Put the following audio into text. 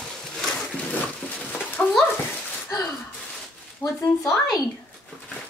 Come look! What's inside?